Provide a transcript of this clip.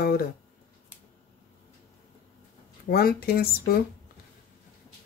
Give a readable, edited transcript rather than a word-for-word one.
Powder, 1 teaspoon.